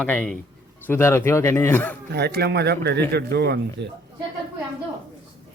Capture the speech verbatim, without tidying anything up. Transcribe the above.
કાંઈ સુધારો થયો કે નહીં? એટલામાં જ આપણે રિઝલ્ટ જોવાનું છે.